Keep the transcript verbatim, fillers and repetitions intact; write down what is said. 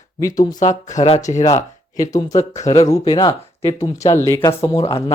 मी तुमचा खरा चेहरा, हे तुमचं खरं रूप आहे ना, ते तुमच्या लेकासमोर आणणार.